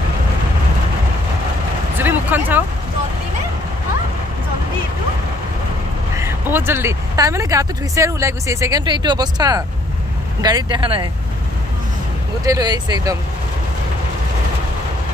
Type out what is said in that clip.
জুবি, মুখখন চাওঁ। বহুত জল্দি। তাই মানে গাটো ধুইছে আৰু ওলাই গুচি আহিছে, কিন্তু এইটো অৱস্থা গাড়ীত দেখা নাই, গোটেই লৈ আহিছে একদম।